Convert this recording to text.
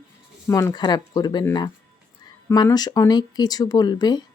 মন খারাপ করবেন না। মানুষ অনেক কিছু বলবে।